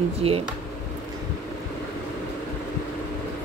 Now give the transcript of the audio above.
लीजिए।